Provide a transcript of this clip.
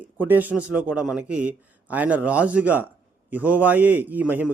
కొటేషన్స్లో కూడా మనకి ఆయన రాజుగా యెహోవాయే ఈ మహిమ.